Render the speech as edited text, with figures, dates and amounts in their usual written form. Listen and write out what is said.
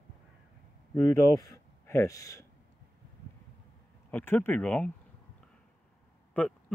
Rudolf Hess. I could be wrong, but